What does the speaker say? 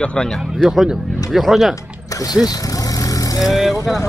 2 χρόνια. 2 χρόνια. 2 χρόνια. Εσείς; Εγώ έκανα.